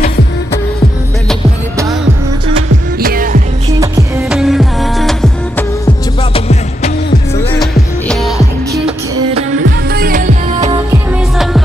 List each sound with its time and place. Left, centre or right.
3.0 s music: right
3.8 s music: centre
6.3 s music: left
7.7 s music: centre
9.1 s music: right
9.8 s music: right